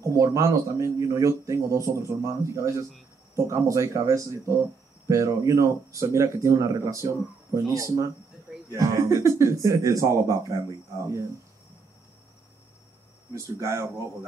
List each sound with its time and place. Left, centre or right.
0.0 s speech: right
13.3 s speech: right